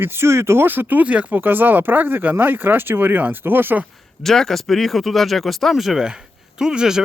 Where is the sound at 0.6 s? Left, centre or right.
Right.